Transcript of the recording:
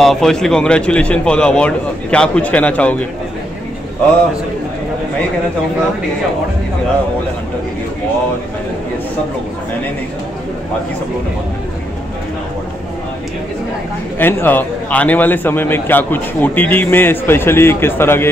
Firstly congratulation for the award, क्या कुछ कहना चाहोगे? मैं ये कहना चाहूँगा कि ये मेरा अवार्ड है हंटर के लिए, बहुत मेहनत की है सब लोगों ने, मैंने नहीं, बाकी सब लोगों ने बहुत मेहनत की है अवार्ड। एंड आने वाले समय में क्या कुछ OTT में स्पेशली किस तरह के?